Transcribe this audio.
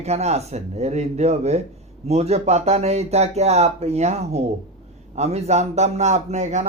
এখানে আছেন। এর হিন্দি হবে মুঝে পাতা নেই থা কে আপ ইহা হো। আমি জানতাম না আপনি এখানে।